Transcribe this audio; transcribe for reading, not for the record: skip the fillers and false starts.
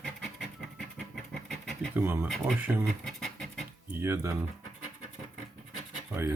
I tu mamy 8, 1, a